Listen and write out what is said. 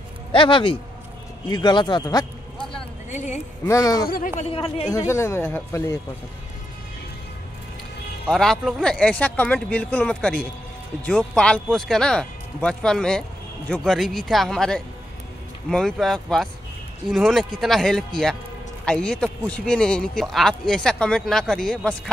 ए भाभी, ये गलत बात है। ना ना ना, पहले ये क्वेश्चन। और आप लोग ना ऐसा कमेंट बिल्कुल मत करिए। जो पाल पोस के ना बचपन में जो गरीबी था हमारे मम्मी पापा के पास, इन्होंने कितना हेल्प किया, ये तो कुछ भी नहीं इनके। आप ऐसा कमेंट ना करिए बस।